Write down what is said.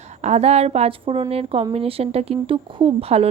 আদা আর পাঁচফোড়নের কম্বিনেশনটা কিন্তু খুব ভালো।